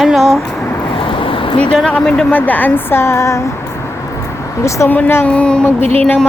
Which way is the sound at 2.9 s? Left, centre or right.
Left.